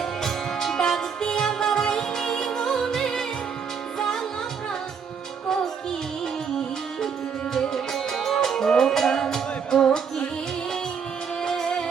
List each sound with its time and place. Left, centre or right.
0.0 s music: centre
7.7 s music: centre
11.4 s music: centre